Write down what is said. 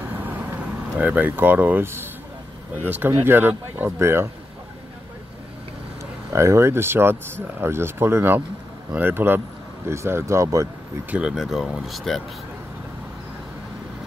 By Gordos. I just come to get a beer. I heard the shots. I was just pulling up. When I pull up, they started talking about they kill a nigga on the steps.